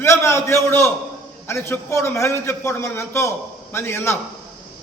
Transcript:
నువ్వే మా దేవుడు అని చెప్పుకోవడం, మహిళలు చెప్పుకోవడం మనం ఎంతో మంది విన్నాం.